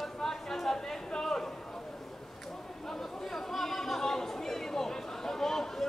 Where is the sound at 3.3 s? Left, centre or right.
Centre.